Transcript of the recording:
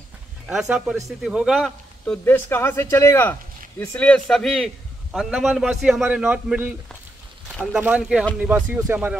ऐसा परिस्थिति होगा तो देश कहाँ से चलेगा। इसलिए सभी अंडमान वासी, हमारे नॉर्थ मिडिल अंडमान के हम निवासियों से हमारा।